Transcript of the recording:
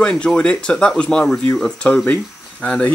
You enjoyed it. That was my review of Toby, and he